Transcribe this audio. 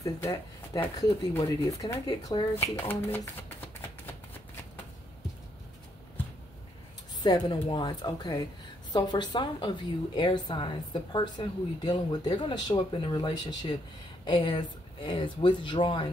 Is that could be what it is. Can I get clarity on this? Seven of Wands. Okay. So for some of you air signs, the person who you're dealing with, they're going to show up in the relationship as withdrawing.